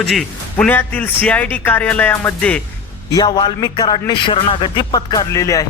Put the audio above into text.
रोजी पुण्यातील CID कार्यालयामध्ये या वाल्मिक कराडने शरणागती पत्करलेली आहे.